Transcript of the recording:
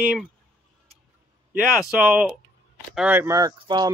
Yeah, so, all right, Mark, follow